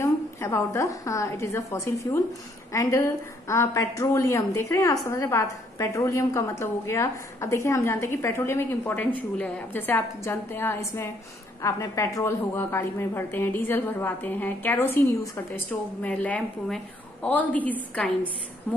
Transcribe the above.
About the it is a fossil fuel and petroleum. देख रहे हैं आप, समझ रहे बात, पेट्रोलियम का मतलब हो गया। अब देखिए हम जानते हैं कि पेट्रोलियम एक इंपॉर्टेंट फ्यूल है। अब जैसे आप जानते हैं इसमें आपने पेट्रोल होगा गाड़ी में भरते हैं, डीजल भरवाते हैं, केरोसिन यूज करते हैं स्टोव में, लैंप में, all these kinds.